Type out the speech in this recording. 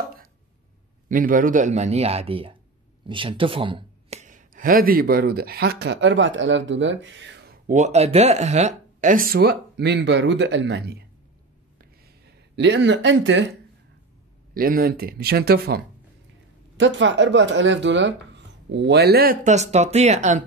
من بارودة ألمانية عادية. مشان تفهموا، هذه بارودة حقها 4000 دولار وأدائها أسوأ من بارودة ألمانية، لأنه أنت مشان تفهم تدفع 4000 دولار ولا تستطيع أن.